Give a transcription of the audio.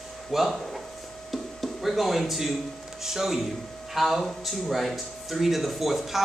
Well, we're going to show you how to write 3 to the fourth power.